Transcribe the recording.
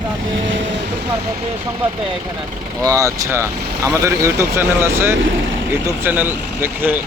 আমি লোক মারফতে সংবাদ পাই এখানে। ও আচ্ছা, আমাদের ইউটিউব চ্যানেল আছে, ইউটিউব চ্যানেল দেখে।